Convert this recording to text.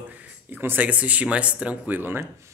E consegue assistir mais tranquilo, né?